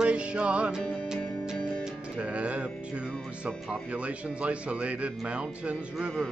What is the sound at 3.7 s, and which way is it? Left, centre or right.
Speech, right.